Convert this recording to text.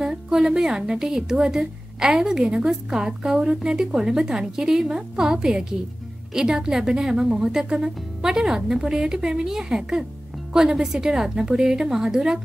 කොළඹ යන්නට හිතුවද ඈව ගෙන ගොස් කාත් කවුරුත් නැති කොළඹ තනි කිරීම පාපයකි. ඉඩක් ලැබෙන හැම මොහොතකම මට රත්නපුරයට පැමිණිය හැක. කොළඹ සිට රත්නපුරයට මහදුරක්.